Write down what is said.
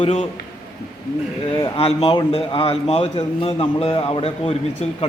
ഒരു ആത്മാവുണ്ട്. ആ ആത്മാവ് ചെന്ന് നമ്മൾ അവിടെയൊക്കെ ഒരുമിച്ച്.